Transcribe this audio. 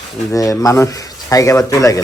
যে মানুষ ছাইগা বা চলে গেল।